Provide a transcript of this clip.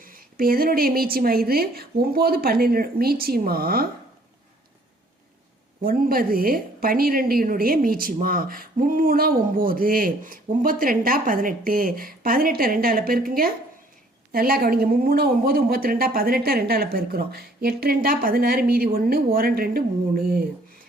இப்போ எதனுடைய மீச்சிமா இது? 9 12 மீச்சிமா 9 12 மீச்சிமா. மும்மூணா 9, ஒம்பத்தி ரெண்டா 18, 18 ரெண்டால் பெருக்குங்க. நல்லா கவனிங்க. மும்மூணா 9, ஒம்பத்தி ரெண்டா 18, ரெண்டால் பெருக்கிறோம். 8 ரெண்டா 16, மீதி 1, ஓரன் 2 3.